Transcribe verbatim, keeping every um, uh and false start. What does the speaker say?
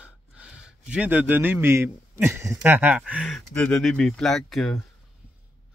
Je viens de donner mes de donner mes plaques. Euh,